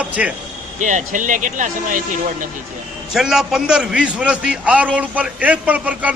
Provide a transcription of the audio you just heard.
છે. કે છેલ્લે કેટલા સમયથી રોડ નથી થયો? છેલ્લા 15-20 વર્ષથી આ રોડ ઉપર એક પણ પ્રકારનો.